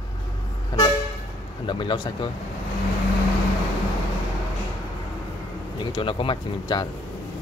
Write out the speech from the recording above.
Khăn ẩm mình lau sạch thôi. Những cái chỗ nào có mạch thì mình chà.